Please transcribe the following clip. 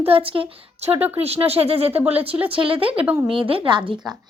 তো আজকে ছোট কৃষ্ণ সেজে যেতে বলেছিল ছেলেদের এবং মেয়েদের রাধিকা।